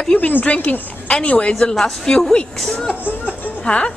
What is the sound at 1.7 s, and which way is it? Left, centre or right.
Speech, centre.